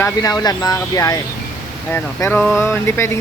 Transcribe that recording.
Grabe na ulan mga kabiyahe. Ayan o. Pero hindi pwedeng